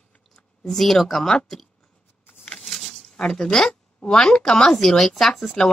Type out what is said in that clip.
0, 3. அடுத்தது 1, 0. எக்ஸ் ஆக்சிஸில்.